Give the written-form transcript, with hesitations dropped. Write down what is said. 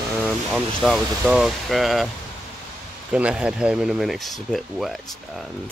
I'm just out with the dog. Gonna head home in a minute 'cause it's a bit wet and